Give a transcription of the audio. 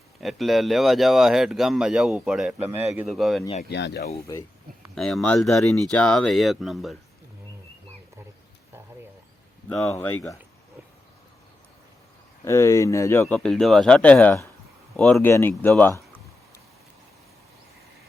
એટલે લેવા જવા હેઠ ગામમાં જવું પડે. એટલે મેં કીધું કે હવે ત્યાં ક્યાં જવું ભાઈ, અહીંયા માલધારીની ચા આવે એક નંબર. 10 વાગ્યા. એને જો કપિલ દવા છાંટે છે, ઓર્ગેનિક દવા.